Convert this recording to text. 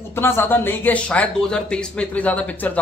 उतना ज्यादा नहीं गए, शायद 2023 में इतनी ज्यादा पिक्चर।